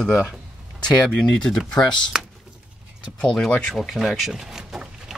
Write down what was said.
The tab you need to depress to pull the electrical connection.